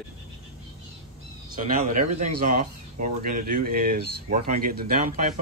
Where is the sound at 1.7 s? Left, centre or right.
Right.